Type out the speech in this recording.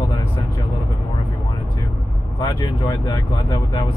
That I sent you a little bit more if you wanted to. Glad you enjoyed that. Glad that that was.